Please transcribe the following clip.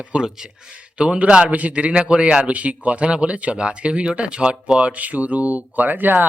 ফুরোচ্ছে। তো বন্ধুরা, আর বেশি দেরি না করে, আর বেশি কথা না বলে চলো আজকের ভিডিওটা ঝটপট শুরু করা যাক।